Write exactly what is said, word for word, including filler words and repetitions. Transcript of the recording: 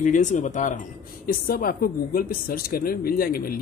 Ingredients मैं बता रहा हूँ, ये सब आपको गूगल पे सर्च करने में मिल जाएंगे। मैं।